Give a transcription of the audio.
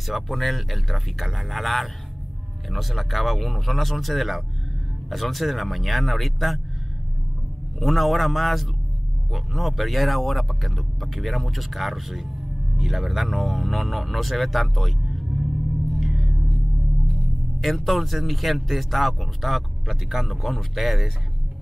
Se va a poner el traficalal, que no se la acaba uno. Son las 11 de la mañana ahorita. Una hora más. No, pero ya era hora para que hubiera muchos carros. Y la verdad no se ve tanto hoy. Entonces, mi gente, estaba platicando con ustedes.